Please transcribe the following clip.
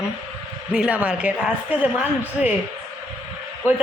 নীলা market. আজকে যে মানুষ রে।